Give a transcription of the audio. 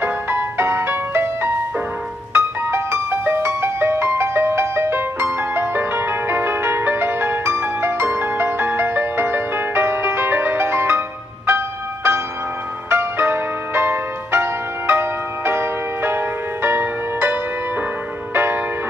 (no speech)